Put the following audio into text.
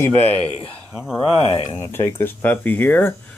eBay. All right, I'm going to take this puppy here.